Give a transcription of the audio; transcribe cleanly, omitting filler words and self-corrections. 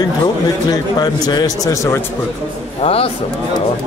Bin Clubmitglied beim CSC Salzburg. Ah so. Ja.